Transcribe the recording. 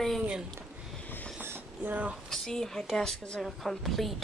And you know, see, my desk is like a complete